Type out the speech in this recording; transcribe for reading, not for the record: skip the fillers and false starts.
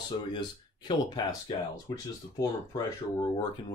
Also is kilopascals, which is the form of pressure we're working